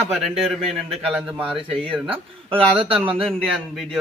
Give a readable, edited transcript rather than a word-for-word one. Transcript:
அப்போ ரெண்டு பேருமே நின்று கலந்து மாறி செய்யணும். அதைத்தான் வந்து இந்தியன் வீடியோ.